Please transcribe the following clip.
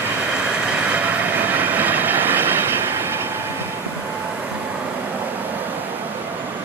(no speech)